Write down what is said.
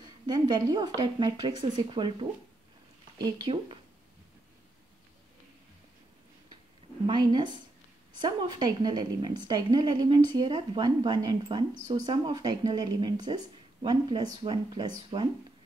Then value of that matrix is equal to A cube minus sum of diagonal elements. Diagonal elements here are 1, 1 and 1. So sum of diagonal elements is 1 plus 1 plus 1.